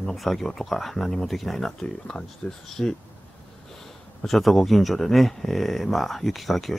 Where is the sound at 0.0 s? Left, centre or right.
Centre.